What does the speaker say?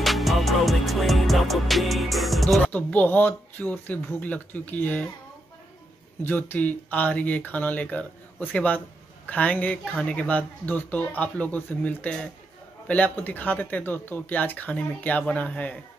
I'm rolling clean off a beam in the दोस्तों बहुत ज़ोर से भूख लग चुकी है, ज्योति आ रही है खाना लेकर, उसके बाद खाएंगे। खाने के बाद दोस्तों आप लोगों से मिलते हैं। पहले आपको दिखा देते हैं दोस्तों कि आज खाने में क्या बना है।